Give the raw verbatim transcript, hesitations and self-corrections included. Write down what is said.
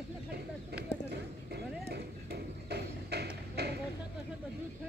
ખાલી દસ દિવસ હતા. વરસાદ વરસાદ બધું જ.